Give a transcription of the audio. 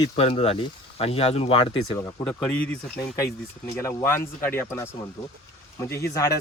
इथपर्यंत झाली आणि ही अजून वाढतेच आहे बघा, कुठं कळीही दिसत नाही, काहीच दिसत नाही. याला वांज काडी आपण असं म्हणतो. म्हणजे ही झाडं.